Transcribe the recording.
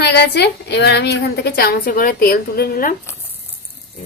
হয়ে গেছে। এবার আমি এখান থেকে চামচে করে তেল তুলে নিলাম।